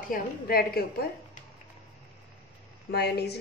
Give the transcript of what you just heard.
ही हम ब्रेड के ऊपर मायोनीज।